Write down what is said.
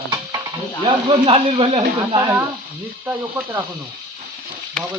एक दोन नाली भले. आता नुसता एकच राखू नको. बाबा.